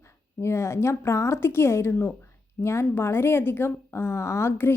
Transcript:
ഞാൻ പ്രാർത്ഥിക്കുകയായിരുന്നു. ഞാൻ വളരെയധികം.